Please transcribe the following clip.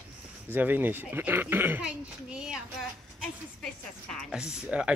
Sehr wenig. Es ist kein Schnee, aber es ist besser als gar nicht. Es ist ein